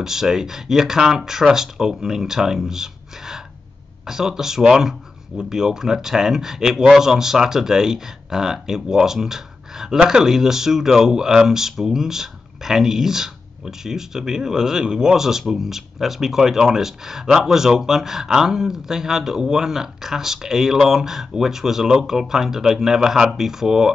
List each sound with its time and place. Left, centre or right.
0.0 s speech: centre